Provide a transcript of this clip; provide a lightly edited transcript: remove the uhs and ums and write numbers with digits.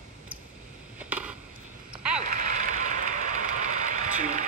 Out. 2.